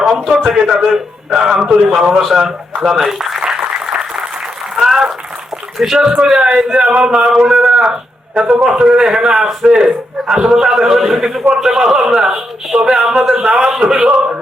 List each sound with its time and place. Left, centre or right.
0.3 s a man's voice: centre
4.7 s applause: centre
5.7 s speech: centre
6.2 s a man's voice: right
7.4 s a sound: right
8.6 s a man's voice: right